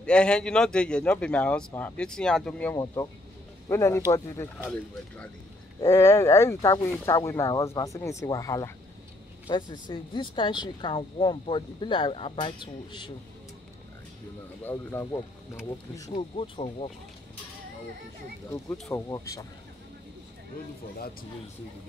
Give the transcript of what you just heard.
You no dey here, no be my husband. Wetin I do me want talk. When anybody dey. You talk with my husband, see me see wahala. Person say this kind shoe can warm, but e be like I buy two shoe. You know, na work, na working shoe. E go good for work. Na working shoe be that. Go good for work, sha. No look for that thing wey you say you go.